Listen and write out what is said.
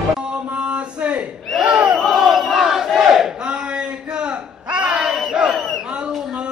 Reformasi. Reformasi. 改革。改革。